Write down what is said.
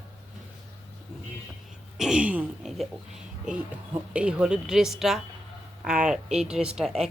এই যে এই হলুদ ড্রেসটা আর এই ড্রেসটা।